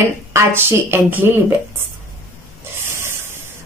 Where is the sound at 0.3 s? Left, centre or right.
Right.